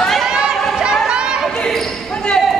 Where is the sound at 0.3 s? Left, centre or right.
Centre.